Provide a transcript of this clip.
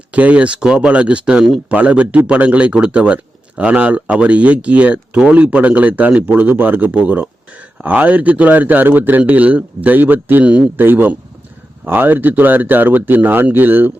KS Gopalakrishnan பல வெற்றி படங்களை கொடுத்தவர். ஆனால் அவர் இயக்கிய தோல்வி படங்களைத்தான் இப்பொழுது பார்க்க போகிறோம். 1962இல் தெய்வத்தின் தெய்வம், 1964இல்.